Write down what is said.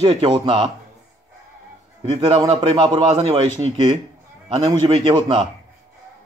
Že je těhotná, kdy teda ona prej má podvázané vaječníky a nemůže být těhotná.